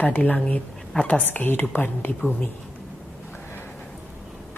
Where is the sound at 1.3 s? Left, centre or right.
Left.